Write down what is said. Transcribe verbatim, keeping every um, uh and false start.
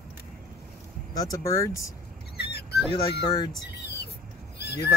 Lots of birds. You like birds? Give